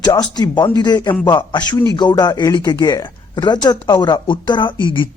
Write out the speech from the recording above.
ಜಾಸ್ತಿ ಬಂದಿದೆ ಎಂಬ ಅಶ್ವಿನಿ ಗೌಡ ಹೇಳಿಕೆಗೆ ರಜತ್ ಅವರ ಉತ್ತರ ಹೀಗಿತ್ತು.